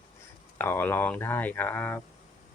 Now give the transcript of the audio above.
ต่อรองได้ครับ